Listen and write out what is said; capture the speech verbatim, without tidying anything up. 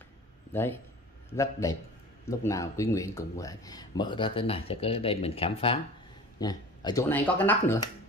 Đấy, rất đẹp. Lúc nào Quý Nguyễn cũng phải mở ra thế này cho cái đây mình khám phá nha. Ở chỗ này có cái nắp nữa.